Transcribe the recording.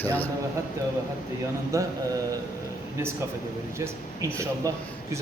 Yanında ve hatta ve hatta yanında Nescafe'de vereceğiz. İnşallah güzel.